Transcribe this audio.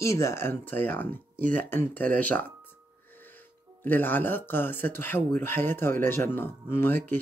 إذا أنت رجعت للعلاقة ستحول حياته إلى جنة. وهيك.